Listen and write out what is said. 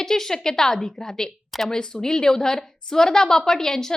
शक्यता अधिक राहते. त्यामुळे सुनील देवधर, स्वरदा बापट यांच्या